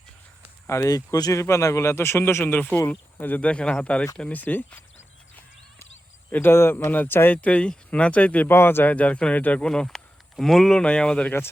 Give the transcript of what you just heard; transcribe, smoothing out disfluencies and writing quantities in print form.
আর এই কচুরিপানাগুলো এত সুন্দর সুন্দর ফুল, এই যে দেখেন হাতে আরেকটা নিছি। এটা মানে চাইতেই না চাইতেই পাওয়া যায়, যার কারণে এটা কোনো মূল্য নাই আমাদের কাছে।